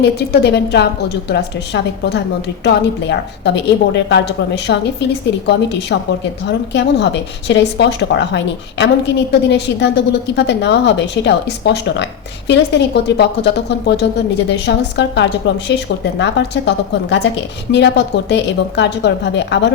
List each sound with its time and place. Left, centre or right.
0.0 s a woman's voice: left